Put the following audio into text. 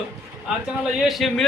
अर्चनाला यश हे मिळेल.